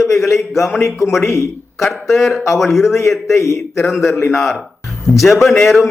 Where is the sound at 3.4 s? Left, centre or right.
Left.